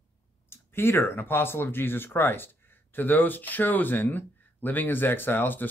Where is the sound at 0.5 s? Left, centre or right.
Left.